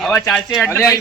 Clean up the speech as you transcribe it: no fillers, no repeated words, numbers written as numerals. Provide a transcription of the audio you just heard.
હવે ચાલશે એટલે.